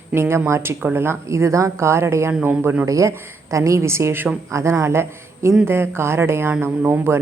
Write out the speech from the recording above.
நீங்கள் மாற்றிக்கொள்ளலாம். இதுதான் காரடையான் நோம்பினுடைய தனி விசேஷம். அதனால் இந்த காரடையான் நோன்பு.